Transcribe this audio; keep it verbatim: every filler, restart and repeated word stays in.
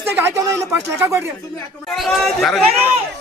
ಹಾಕ್ಯಾನ ಇಲ್ಲ, ಫಸ್ಟ್ ಲೆಕ್ಕ ಕೊಡ್ರಿ.